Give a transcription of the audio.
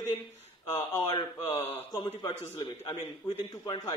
Within our community purchase limit, I mean within 2.5.